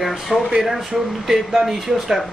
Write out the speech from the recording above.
So parents should take the initial step.